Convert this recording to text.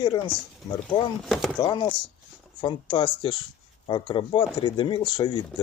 Кліренс, Мерпан, Танос, Фантастіш, Акробат, Ридоміл, Шавіт.